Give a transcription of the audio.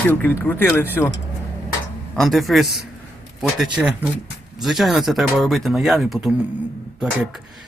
Сілки відкрутили, все. Антифриз потече. Ну, звичайно, це треба робити на ямі, тому, так як.